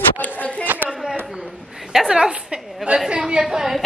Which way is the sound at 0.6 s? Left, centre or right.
Right.